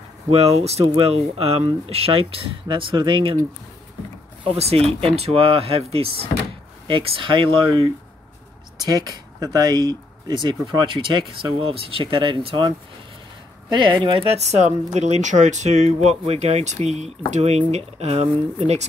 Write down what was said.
Well, still well shaped, that sort of thing. And obviously M2R have this X-Halo tech that they is their proprietary tech, so we'll obviously check that out in time. But yeah, anyway, that's a little intro to what we're going to be doing the next